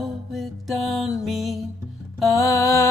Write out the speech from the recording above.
It don't mean.